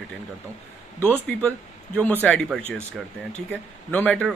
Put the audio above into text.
Retain करता हूँ। Those people जो मुझसे आईडी परचेज करते हैं, ठीक है, नो मैटर।